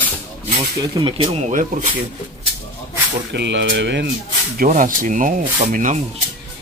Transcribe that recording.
No, es que me quiero mover porque la bebé llora si no caminamos.